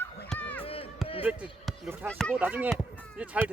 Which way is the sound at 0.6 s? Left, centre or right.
Left.